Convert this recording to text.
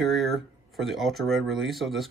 Interior for the ultra red release of this.